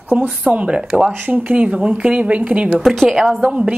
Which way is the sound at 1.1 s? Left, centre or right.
Right.